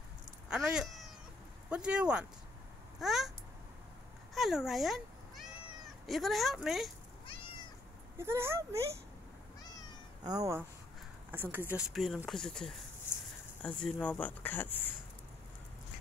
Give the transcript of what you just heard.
I know you. What do you want? Huh? Hello, Ryan. Are you gonna help me? You gonna help me? Oh well, I think he's just being inquisitive, as you know about cats.